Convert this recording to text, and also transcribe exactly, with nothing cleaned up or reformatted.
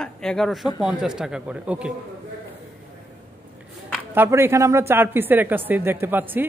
এগারোশো পঞ্চাশ টাকা করে। ওকে, তারপরে এখানে আমরা চার পিসের একটা সেট দেখতে পাচ্ছি।